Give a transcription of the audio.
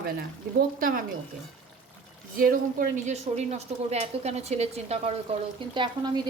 না, বকতাম আমি ওকে, যেরকম করে নিজের শরীর নষ্ট করবে, এত কেন ছেলের চিন্তা করো করো। কিন্তু এখন আমি।